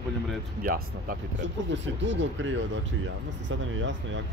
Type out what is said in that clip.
Najboljem redu. Jasno, tako i treba. Suprugu si dugo krio od očiju javnosti, sada mi je jasno, jako.